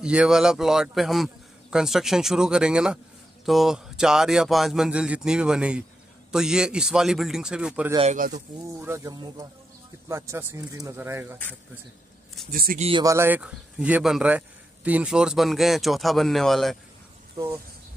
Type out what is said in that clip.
ये वाला प्लॉट पे हम कंस्ट्रक्शन शुरू करेंगे ना तो 4 या 5 मंजिल जितनी भी बनेगी तो ये इस वाली बिल्डिंग से भी ऊपर जाएगा, तो पूरा जम्मू का कितना अच्छा सीनरी नज़र आएगा छत पे से। जिससे कि ये वाला एक ये बन रहा है, 3 फ्लोर्स बन गए हैं, चौथा बनने वाला है। तो।